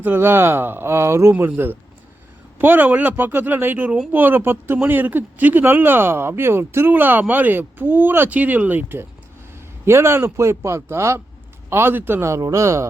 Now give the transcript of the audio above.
தான் ரூம் இருந்தது. போகிற வழியில் பக்கத்தில் நைட்டு ஒரு 9:30 10 மணி இருக்குது. ஜிகு நல்லா அப்படியே ஒரு திருவிழா மாதிரி பூரா சீரியல் லைட்டு. ஏடான்னு போய் பார்த்தா ஆதித்தனாரோட